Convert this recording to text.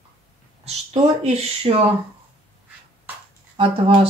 Что еще от вас?